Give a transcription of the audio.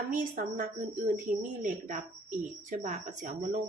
มีสำนักอื่นๆ ที่มีเลขดับอีก ชบาก็สิเอามาลง